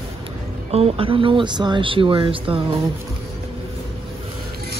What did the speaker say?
Oh, I don't know what size she wears though.